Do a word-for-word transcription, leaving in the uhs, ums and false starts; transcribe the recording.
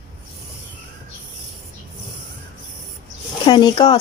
แค่นี้ก็